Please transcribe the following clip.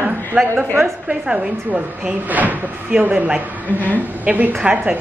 Like the first place I went to was painful. I could feel them like every cut I